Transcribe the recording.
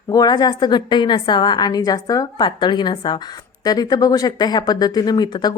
गोळा जास्त घट्टही नसावा आणि जास्त पातळही नसावा. तर इथं बघू शकता, ह्या पद्धतीने मी इथं आता.